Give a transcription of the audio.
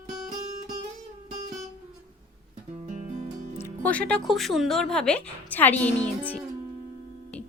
খোসাটা খুব সুন্দরভাবে ছাড়িয়ে নিয়েছি।